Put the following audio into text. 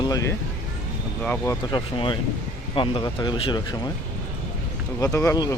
লাগে, কিন্তু আবহাওয়া তো সবসময় অন্ধকার থাকে বেশিরভাগ সময়। তো গতকাল।